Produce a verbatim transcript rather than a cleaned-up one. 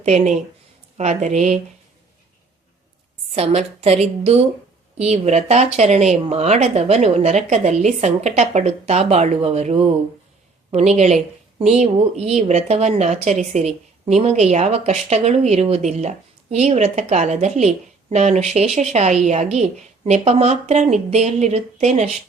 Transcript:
ಆದರೆ ಸಮರ್ಥರಿದ್ದೂ ಈ ವ್ರತಾಚರಣೆ ಮಾಡದವನು ನರಕದಲ್ಲಿ ಸಂಕಟಪಡುತ್ತಾ ಬಾಳುವವರು. ಮುನಿಗಳೇ, ನೀವು ಈ ವ್ರತವನ್ನಾಚರಿಸಿರಿ, ನಿಮಗೆ ಯಾವ ಕಷ್ಟಗಳೂ ಇರುವುದಿಲ್ಲ. ಈ ವ್ರತಕಾಲದಲ್ಲಿ ನಾನು ಶೇಷಶಾಯಿಯಾಗಿ ನೆಪ ಮಾತ್ರ ನಿದ್ದೆಯಲ್ಲಿರುತ್ತೇನಷ್ಟೆ.